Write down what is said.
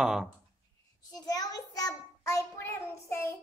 Și trebuie să îi punem să.